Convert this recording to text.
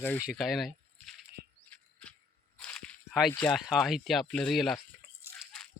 विषय काय नाही. हायच्या हा आहे ते आपलं रिअल असतं.